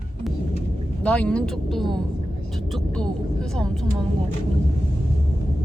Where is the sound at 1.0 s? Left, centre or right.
Centre.